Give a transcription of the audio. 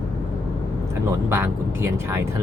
ถนนบางขุนเทียนชายทะ